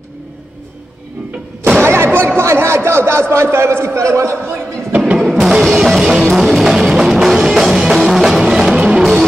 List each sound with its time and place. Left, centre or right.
1.8 s a sound: right
2.1 s a man's voice: right
4.9 s music: right
5.2 s music: centre